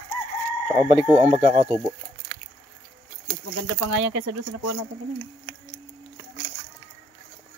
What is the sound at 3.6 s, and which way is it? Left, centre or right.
Speech, right.